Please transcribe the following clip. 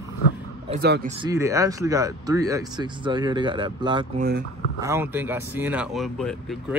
As y'all can see, they actually got three X6s out here. They got that black one. I don't think I seen that one, but the gray.